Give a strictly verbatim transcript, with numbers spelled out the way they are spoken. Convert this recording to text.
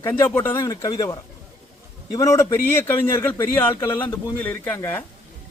கஞ்சா போட்டால் தான் இவனுக்கு கவிதை வரும். இவனோட பெரிய கவிஞர்கள், பெரிய ஆட்கள் எல்லாம் இந்த பூமியில் இருக்காங்க.